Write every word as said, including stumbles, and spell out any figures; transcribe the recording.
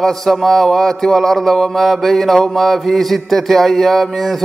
السماوات والأرض وما بينهما في ستة أيام.